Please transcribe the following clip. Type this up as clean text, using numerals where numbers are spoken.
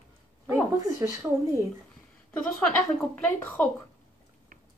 Maar je proeft het verschil niet. Dat was gewoon echt een compleet gok.